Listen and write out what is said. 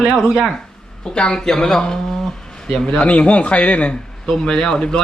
แล้วทุกอย่าง ทุกอย่างเตรียมไว้แล้ว อ๋อเตรียมไว้แล้ว อันนี้ห้องไข่ได้เนี่ย ต้มไปแล้วเรียบร้อย